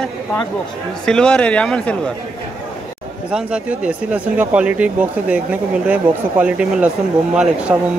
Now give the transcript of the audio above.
5 box. Silver है, यामन silver. किसान साथियों, देसी लहसुन का क्वालिटी बॉक्स देखने को मिल रहा है। बॉक्स क्वालिटी में लहसुन बूम माल, एक्स्ट्रा बूम।